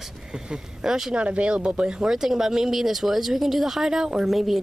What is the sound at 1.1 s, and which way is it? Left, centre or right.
Speech, right.